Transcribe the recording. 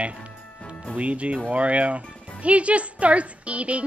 Luigi, Wario. He just starts eating.